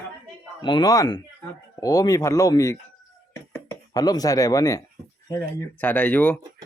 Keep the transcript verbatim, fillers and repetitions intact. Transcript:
หมองนอน โอ้มีพัดลมอีก พัดลมใส่ได้บ่เนี่ย ใช่ได้อยู่ ใส่ได้อยู่